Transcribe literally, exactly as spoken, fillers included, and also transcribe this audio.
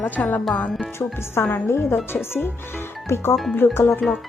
చాలా బాగుంది, చూపిస్తానండి. ఇది వచ్చేసి పికాక్ బ్లూ కలర్లో.